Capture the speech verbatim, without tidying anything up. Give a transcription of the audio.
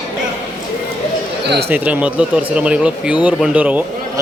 ನೋಡಿ ಸ್ನೇಹಿತರೆ, ಮೊದಲು ತೋರಿಸಿರೋ ಮರಿಗಳು ಪ್ಯೂರ್ ಬಂಡೂರವು.